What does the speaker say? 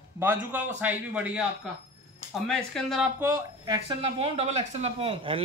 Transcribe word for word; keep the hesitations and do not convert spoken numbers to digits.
बाजू का वो साइज भी बढ़िया आपका। अब मैं इसके अंदर आपको एक्सल ना पाऊँ, डबल एक्सल ना पाऊँ।